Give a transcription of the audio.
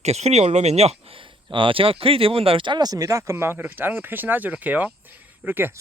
이렇게 순이 올라오면요. 제가 거의 대부분 다 잘랐습니다. 금방 이렇게 자른 거 표시나죠. 이렇게요. 이렇게.